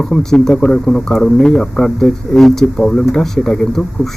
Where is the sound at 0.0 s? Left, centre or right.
Centre.